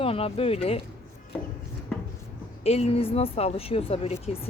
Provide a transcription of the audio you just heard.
Sonra böyle eliniz nasıl alışıyorsa böyle kesim.